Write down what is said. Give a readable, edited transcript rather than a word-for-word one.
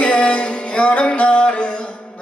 여름날은.